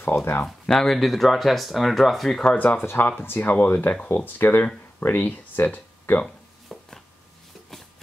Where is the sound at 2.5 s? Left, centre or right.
Left.